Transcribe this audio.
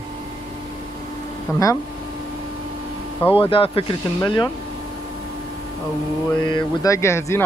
تمام. فهو ده فكرة المليون، وده جاهزين.